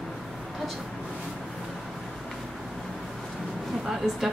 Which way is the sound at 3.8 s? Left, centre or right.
Centre.